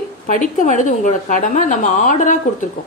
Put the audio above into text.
படிக்க வேண்டியது உங்களோட கடமை. நம்ம ஆர்டரா கொடுத்துருக்கோம்.